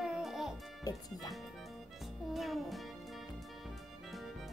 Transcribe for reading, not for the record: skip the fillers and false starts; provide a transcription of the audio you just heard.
It's yummy. Yummy.